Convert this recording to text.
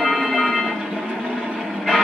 (no speech)